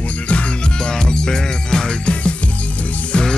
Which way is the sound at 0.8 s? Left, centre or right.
Centre.